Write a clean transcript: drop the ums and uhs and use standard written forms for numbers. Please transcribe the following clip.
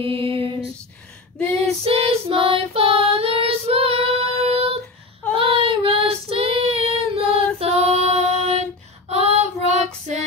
This is my Father's world. I rest in the thought of rocks.